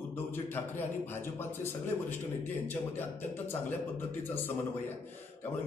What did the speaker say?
उद्धवजी ठाकरे आणि भाजपाचे सगळे वरिष्ठ नेते यांच्यामध्ये अत्यंत चांगल्या पद्धतीचा समन्वय आहे. त्यामुळे.